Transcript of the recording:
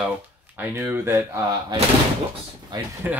I knew that I